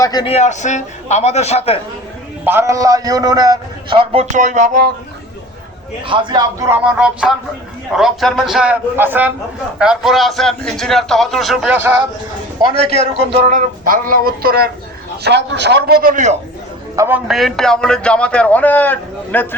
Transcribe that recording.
তাকে নিয়ে আসছি। আমাদের সাথে ভারাল্লা ইউনিয়নের সর্বোচ্চ অভিভাবক হাজী আব্দুর রহমান রব চেয়ারম্যান সাহেব আছেন, এরপরে আছেন ইঞ্জিনিয়ার তহাজুল হোসেন ভূঁইয়া সাহেব। অনেকে এরকম ধরনের ভারাল্লা উত্তরের সর্বদলীয় এবং বিএনপি আওয়ামী লীগ জামাতের অনেক নেতৃত্ব।